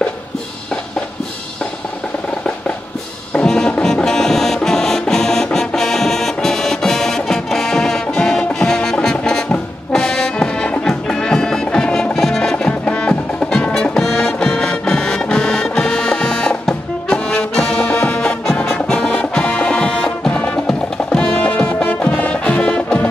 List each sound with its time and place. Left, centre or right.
3.3 s music: centre
21.4 s music: left